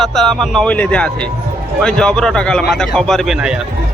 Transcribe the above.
आता आम्हाला નવી લીધે છે. ભાઈ જબરો ટકા માતે ખબર બી ના યાર.